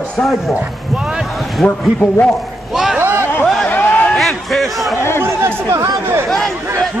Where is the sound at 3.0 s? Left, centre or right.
Right.